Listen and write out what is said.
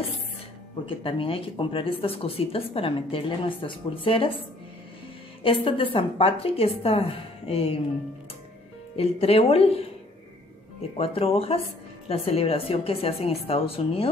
Porque también hay que comprar estas cositas para meterle a nuestras pulseras. Esta es de San Patrick, esta, el trébol de 4 hojas, la celebración que se hace en Estados Unidos.